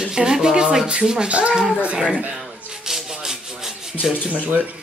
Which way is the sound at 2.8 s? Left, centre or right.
Centre.